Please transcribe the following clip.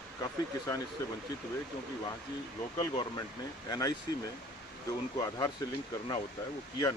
काफ़ी किसान इससे वंचित हुए, क्योंकि वहाँ की लोकल गवर्नमेंट ने NIC में जो उनको आधार से लिंक करना होता है वो किया।